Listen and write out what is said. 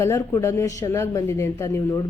Colour ಕೂಡ ಎಷ್ಟು ಚೆನ್ನಾಗಿ ಬಂದಿದೆ ಅಂತ ನೀವು ನೋಡಿ.